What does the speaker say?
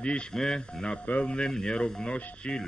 Byliśmy na pełnym nierówności.